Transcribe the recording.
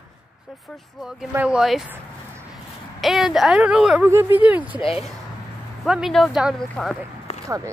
It's my first vlog in my life. And I don't know what we're going to be doing today. Let me know down in the comments.